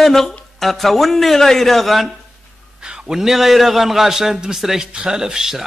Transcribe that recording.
Aqa wenni ɣa iraɣan, wenni ɣa iraɣan ɣar ca n tmesrayt txalaf ccreɛ.